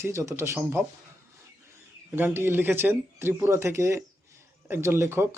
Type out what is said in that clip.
যতটা সম্ভব। গানটি লিখেছেন ত্রিপুরা থেকে একজন লেখক।